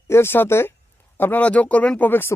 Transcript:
এর সাথে আপনারা যোগ করবেন প্রোফেক্স।